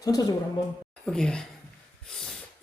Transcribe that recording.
전체적으로 한번 여기에.